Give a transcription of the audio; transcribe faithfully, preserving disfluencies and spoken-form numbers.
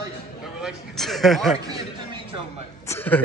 No relation. Already killed too many troublemakers.